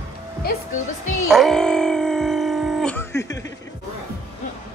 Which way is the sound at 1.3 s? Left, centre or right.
Centre.